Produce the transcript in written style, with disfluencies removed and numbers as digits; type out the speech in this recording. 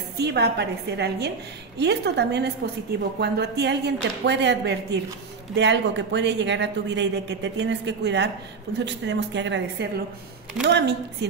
Sí va a aparecer alguien, y esto también es positivo. Cuando a ti alguien te puede advertir de algo que puede llegar a tu vida y de que te tienes que cuidar, pues nosotros tenemos que agradecerlo, no a mí, sino